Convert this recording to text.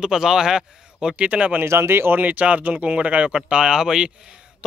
पर जावा है और कितने पर नहीं जाती। और नीचे अर्जुन कुंगड़ का यो कट्टा आया है भाई। तो।